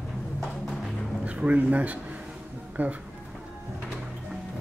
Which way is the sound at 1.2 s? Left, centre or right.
Right.